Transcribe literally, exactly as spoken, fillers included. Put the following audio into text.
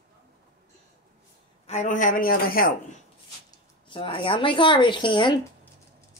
I don't have any other help. So I got my garbage can.